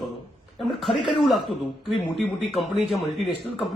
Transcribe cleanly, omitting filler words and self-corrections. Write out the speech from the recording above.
એમને ખરેખર એવું લાગતું હતું કે ભાઈ, મોટી મોટી કંપની છે, મલ્ટીનેશનલ કંપની.